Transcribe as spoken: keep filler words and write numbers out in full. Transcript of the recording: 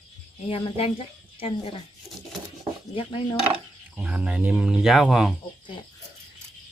Bây giờ mình chan chắc chanh cho này. Dắt lấy nước. Con hành này nêm, nêm giáo phải không? Ok.